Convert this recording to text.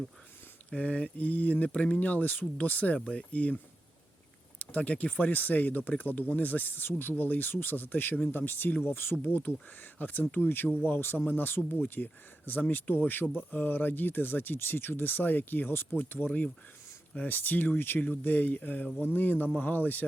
І не приміняли суд до себе. І так як і фарисеї, до прикладу, вони засуджували Ісуса за те, що Він там зцілював в суботу, акцентуючи увагу саме на суботі, замість того, щоб радіти за ті всі чудеса, які Господь творив, зцілюючи людей, вони намагалися.